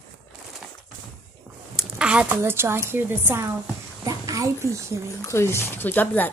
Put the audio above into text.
I had to let y'all hear the sound that I be hearing. Cause y'all be like,